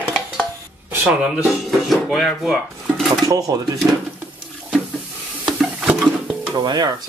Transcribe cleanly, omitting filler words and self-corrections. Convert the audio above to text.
上咱们的小高压锅啊，把焯好的这些小玩意儿。